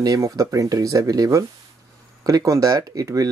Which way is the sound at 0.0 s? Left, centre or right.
Right.